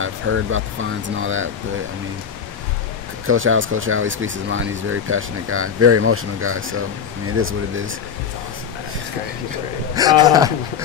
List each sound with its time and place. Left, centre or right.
0.0 s speech: right
3.3 s speech: right
9.9 s a man's voice: centre